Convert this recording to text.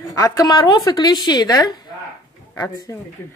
От комаров и клещей, да? От всего.